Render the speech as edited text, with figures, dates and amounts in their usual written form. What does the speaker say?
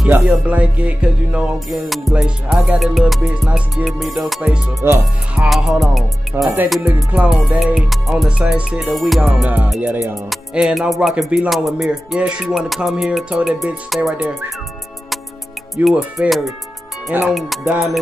Keep me a blanket, cause you know I'm getting glacier. I got that little bitch, now she give me the facial. Hold on. I think the nigga clone, they on the same shit that we on. Nah, yeah, they on. And I'm rocking V-Long with Mir. Yeah, she wanna come here, told that bitch stay right there. You a fairy. And I'm diamond.